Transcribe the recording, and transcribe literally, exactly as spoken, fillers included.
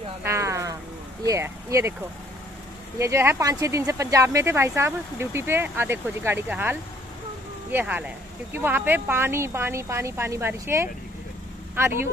हाँ ये है, ये देखो, ये जो है पाँच छह दिन से पंजाब में थे भाई साहब ड्यूटी पे। आ देखो जी गाड़ी का हाल, ये हाल है क्योंकि वहाँ पे पानी पानी पानी पानी बारिशें। Are you.